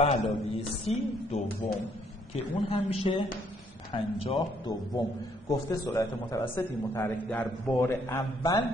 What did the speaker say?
علاوه 30 دوم که اون هم می‌شه 50 دوم. گفته سرعت متوسط این متحرک در بار اول.